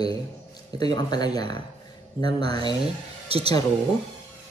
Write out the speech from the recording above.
Ito yung ampalaya na may chicharo.